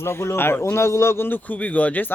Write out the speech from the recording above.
আর ওনাগুলো কিন্তু খুবই গর্জিয়াস।